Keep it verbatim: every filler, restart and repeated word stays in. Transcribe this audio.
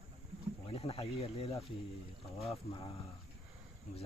ونحن حقيقة الليلة في طواف مع.